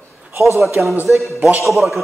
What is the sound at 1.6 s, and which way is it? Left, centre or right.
Speech, centre.